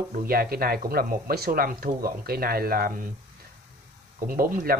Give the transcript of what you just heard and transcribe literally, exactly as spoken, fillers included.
Độ dài cây này cũng là một mét sáu lăm, thu gọn cây này là cũng bốn mươi lăm.